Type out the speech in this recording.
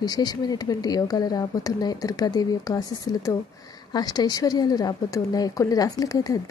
విశేషమైనటువంటి యోగాలు రాబోతున్నాయి. దుర్గాదేవి యొక్క ఆశీస్సులతో అష్టైశ్వర్యాలు రాబోతున్నాయి. కొన్ని రాశులకైతే.